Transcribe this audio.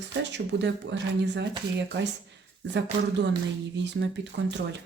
Те, що буде організація якась закордонна її візьме під контроль.